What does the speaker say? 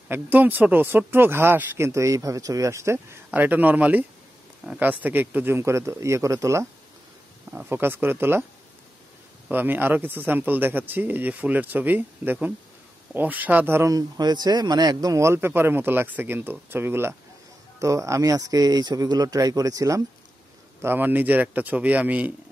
একদম ছোট ছোট্ট ঘাস কিন্তু এইভাবে ছবি আসছে। আর এটা নর্মালি কাছ থেকে একটু জুম করে ইয়ে করে তোলা, ফোকাস করে তোলা। তো আমি আরো কিছু স্যাম্পল দেখাচ্ছি। এই যে ফুলের ছবি দেখুন, অসাধারণ হয়েছে, মানে একদম ওয়ালপেপারের মতো লাগছে কিন্তু ছবিগুলা। তো আমি আজকে এই ছবিগুলো ট্রাই করেছিলাম। তো আমার নিজের একটা ছবি আমি